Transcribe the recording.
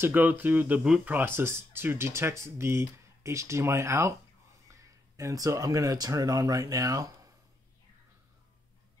To go through the boot process to detect the HDMI out. And so I'm going to turn it on right now.